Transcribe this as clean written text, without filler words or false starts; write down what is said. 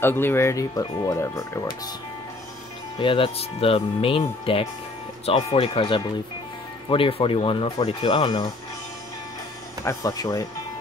Ugly rarity, but whatever, it works. But yeah, that's the main deck. It's all 40 cards, I believe. 40 or 41 or 42, I don't know. I fluctuate.